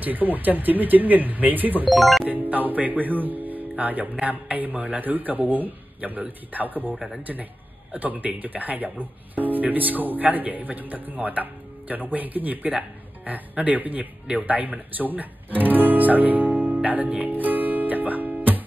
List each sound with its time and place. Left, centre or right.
0.0 s a man's voice: right
1.9 s speech: centre
2.2 s a man's voice: right
17.2 s music: right